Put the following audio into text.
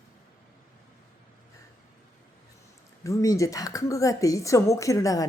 룸이 이제 다 큰 것 같아. 2.5kg 나가네.